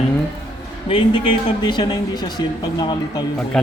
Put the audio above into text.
May indicator din siya na hindi siya seal pag nakalitaw yung Pagka